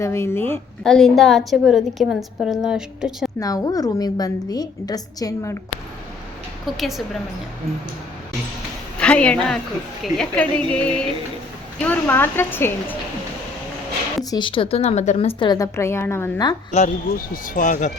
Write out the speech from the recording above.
ಇಲ್ಲಿ ಅಲ್ಲಿಂದ ಆಚೆ ಬರೋದಕ್ಕೆ ಮನ್ಸು ಬರಲ್ಲ, ಅಷ್ಟು ನಾವು ರೂಮಿಗೆ ಬಂದ್ವಿ. ಡ್ರೆಸ್ ಚೇಂಜ್ ಮಾಡ್ಕೊ. ಕುಕ್ಕೆ ಸುಬ್ರಹ್ಮಣ್ಯ ಪಯಣ ಕುಕ್ಕೆಯ ಕಡೆಗೆ. ಇವ್ರು ಮಾತ್ರ ಚೇಂಜ್. ಇಷ್ಟೊತ್ತು ನಮ್ಮ ಧರ್ಮಸ್ಥಳದ ಪ್ರಯಾಣವನ್ನು ಎಲ್ಲರಿಗೂ ಸುಸ್ವಾಗತ.